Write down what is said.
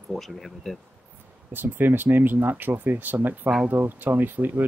Fortunately for him, they did. There's some famous names in that trophy: Sir Nick Faldo, Tommy Fleetwood.